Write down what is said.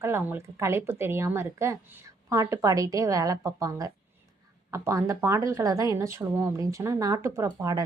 அவங்களுக்கு களைப்பு தெரியாமல் இருக்க பாட்டு பாடிக்கிட்டே வேலை பார்ப்பாங்க. அப்போ அந்த பாடல்களை தான் என்ன சொல்லுவோம் அப்படின்னு சொன்னால் நாட்டுப்புற பாடல்.